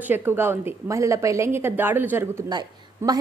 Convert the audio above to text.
ఎక్కువగా ఉంది. మహిళలపై లైంగిక దాడులు జరుగుతున్నాయి.